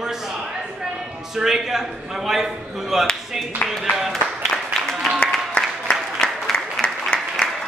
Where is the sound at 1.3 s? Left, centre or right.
Centre.